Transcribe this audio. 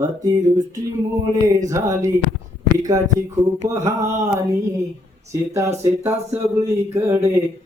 अतिवृष्टीमुळे झाली पिकाची खूप हानी, शेता शेता सगळीकडे.